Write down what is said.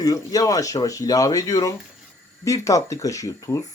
Yavaş yavaş ilave ediyorum. Bir tatlı kaşığı tuz.